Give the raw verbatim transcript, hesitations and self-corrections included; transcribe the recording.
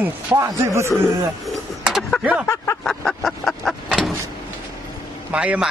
话最不吃。行了，买也买。